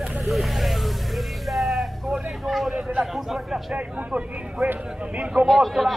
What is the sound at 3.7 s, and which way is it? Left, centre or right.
Speech, right.